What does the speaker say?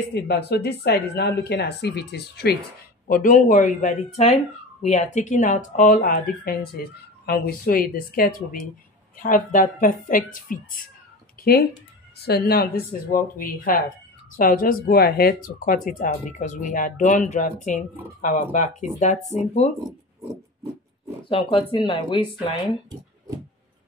It back. So this side is now looking as if it is straight, but don't worry, by the time we are taking out all our differences and we sew it, the skirt will be have that perfect fit. Okay, so now this is what we have. So I'll just go ahead to cut it out because we are done drafting our back. Is that simple? So I'm cutting my waistline.